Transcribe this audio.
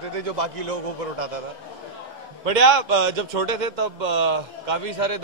थे जो बाकी लोगों को ऊपर उठाता था। बढ़िया, जब छोटे थे तब काफी सारे।